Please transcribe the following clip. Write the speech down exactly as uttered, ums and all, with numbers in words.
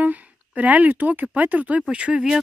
Realiai tokį pat ir toj pačioj vietoj.